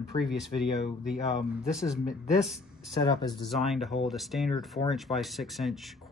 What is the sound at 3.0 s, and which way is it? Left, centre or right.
Speech, centre.